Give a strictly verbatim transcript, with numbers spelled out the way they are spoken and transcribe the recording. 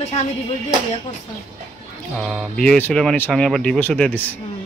স্বামী ডিভোর্স দিয়ে বিয়ে করছে। আহ, বিয়ে হয়েছিল মানে স্বামী আবার ডিভোর্সও দিয়ে দিচ্ছে।